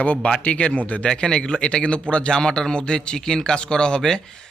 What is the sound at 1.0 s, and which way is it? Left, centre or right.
A man's voice, centre.